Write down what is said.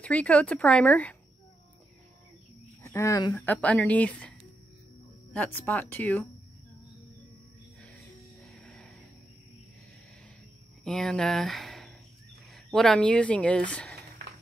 Three coats of primer. Up underneath that spot too. And what I'm using is